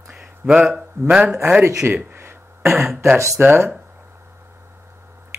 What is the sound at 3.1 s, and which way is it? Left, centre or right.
Speech, right.